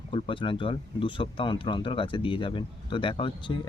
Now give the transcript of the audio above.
খোল পচানো জল 2 সপ্তাহ অন্তর অন্তর গাছে দিয়ে যাবেন। তো দেখা হচ্ছে।